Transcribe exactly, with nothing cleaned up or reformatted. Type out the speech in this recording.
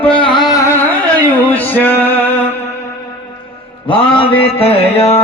आयुष्य व्हावे तया.